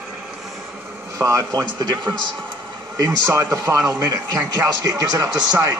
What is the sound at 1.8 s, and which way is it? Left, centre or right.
Speech, right.